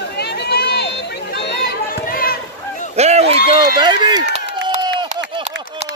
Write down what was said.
There we go, baby!